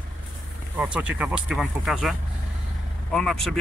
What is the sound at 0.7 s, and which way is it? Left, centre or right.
Speech, centre.